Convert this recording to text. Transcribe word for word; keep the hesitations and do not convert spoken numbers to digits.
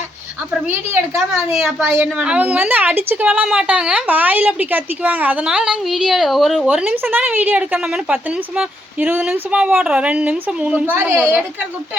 அப்புறம் வீடியோ எடுக்காம அது அப்ப என்ன பண்ண? அவங்க வந்து அடிச்சுக்கவெல்லாம் மாட்டாங்க, வாயில் அப்படி கத்திக்குவாங்க. அதனால நாங்கள் வீடியோ ஒரு ஒரு நிமிஷம் தானே வீடியோ எடுக்கிறோம். நம்ம என்ன பத்து நிமிஷமா இருபது நிமிஷமா ஓடுறோம்? ரெண்டு நிமிஷம் மூணு நிமிஷம் பாரு, எடுக்கிறது விட்டு.